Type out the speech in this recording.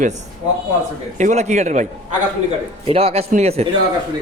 এগুলা কি কাঠের ভাই? আকাশমণি কাঠের। এটাও আকাশমণি গাছের। এটাও আকাশমণি।